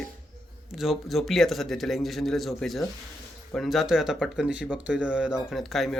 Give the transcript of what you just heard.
झोपली आता सध्या, तिला इंजेक्शन दिलं झोपेचं. पण जातोय आता पटकन दिवशी, बघतोय दवाखान्यात काय मिळालं.